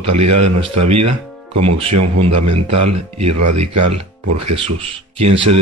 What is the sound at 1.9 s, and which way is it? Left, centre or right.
Speech, right.